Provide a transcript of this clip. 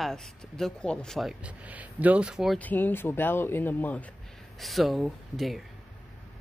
The qualifiers. Those four teams will battle in a month. So there.